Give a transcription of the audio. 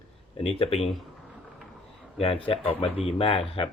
อันนี้จะเป็น งานแซะออกมาดีมากครับ